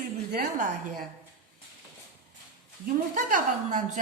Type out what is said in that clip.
Bildirən layihə. Yumurta qabığından.